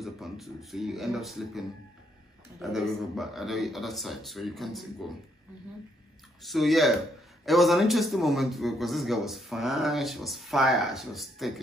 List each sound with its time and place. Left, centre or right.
0.0 s a man's voice: centre
6.4 s a man's voice: centre